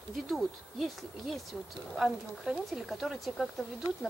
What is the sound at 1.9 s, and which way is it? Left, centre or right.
Speech, centre.